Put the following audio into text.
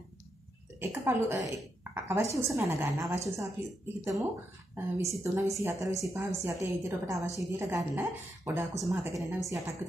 එක පළු අවශ්‍ය උස මැන ගන්න. අවශ්‍ය උස අපි හිතමු 23, 24, 25, 28 ඒ විදිහට ඔබට අවශ්‍ය විදිහට ගන්න. ගොඩාක් උස මහත කෙනෙක් නම් 28ක්.